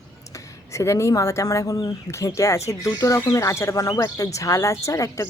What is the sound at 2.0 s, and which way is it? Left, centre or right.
Speech, left.